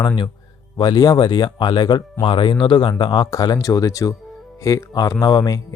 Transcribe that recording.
അണഞ്ഞു. വലിയ വലിയ അലകൾ മറയുന്നത് കണ്ട ആ ഖലൻ ചോദിച്ചു, ഹേ അർണവമേ,